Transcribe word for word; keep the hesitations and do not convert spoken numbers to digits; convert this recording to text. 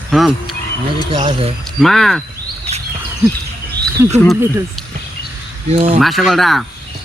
হ্যাঁ মা, মা সকলরা।